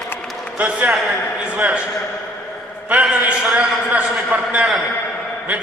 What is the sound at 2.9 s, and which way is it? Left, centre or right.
A man's voice, centre.